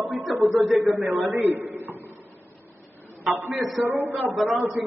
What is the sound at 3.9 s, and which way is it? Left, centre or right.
Speech, right.